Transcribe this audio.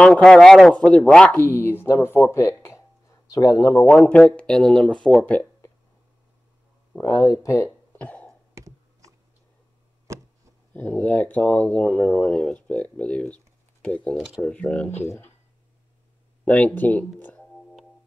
On card auto for the Rockies, number 4 pick. So we got the number 1 pick and the number 4 pick. Riley Pint. And Zach Collins, I don't remember when he was picked, but he was picked in the first round too. 19th.